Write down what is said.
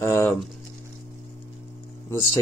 Let's take